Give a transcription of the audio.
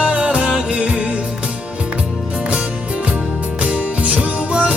사랑은 추억.